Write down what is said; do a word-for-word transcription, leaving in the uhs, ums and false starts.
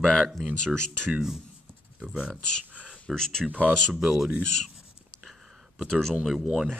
Back means there's two events. There's two possibilities, but there's only one.